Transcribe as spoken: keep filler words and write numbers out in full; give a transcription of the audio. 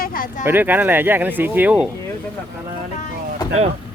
ค่ะอาจารย์ ไปด้วยกันนั่นแหละแยกกันสีคิ้ว คิ้วสำหรับดาราเล็กก่อน เออ